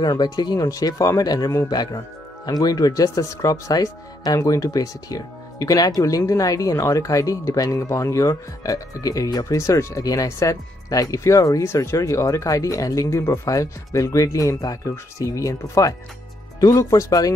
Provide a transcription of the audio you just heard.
By clicking on shape format and remove background. I'm going to adjust the crop size and I'm going to paste it here. You can add your LinkedIn ID and ORCID ID depending upon your area of research. Again, I said, like if you are a researcher, your ORCID ID and LinkedIn profile will greatly impact your CV and profile. Do look for spelling